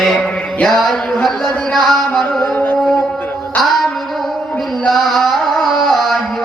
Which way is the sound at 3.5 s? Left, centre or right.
Centre.